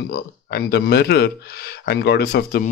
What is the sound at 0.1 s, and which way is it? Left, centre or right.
Speech, left.